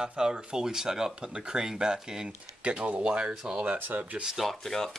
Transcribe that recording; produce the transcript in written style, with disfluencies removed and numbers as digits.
Half hour fully set up, putting the crane back in, getting all the wires and all that set up, just stocked it up.